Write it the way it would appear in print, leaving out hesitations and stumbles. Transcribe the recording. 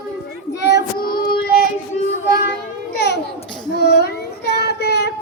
যে ফুলের সুগন্ধে মনটা।